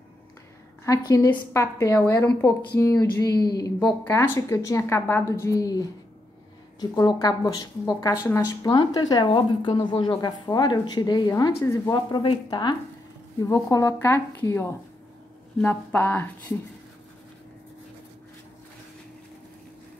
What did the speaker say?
Aqui nesse papel era um pouquinho de bokashi que eu tinha acabado de colocar bokashi nas plantas. É óbvio que eu não vou jogar fora, eu tirei antes e vou aproveitar e vou colocar aqui, ó, na parte.